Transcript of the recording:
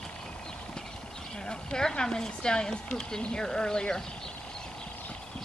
I don't care how many stallions pooped in here earlier.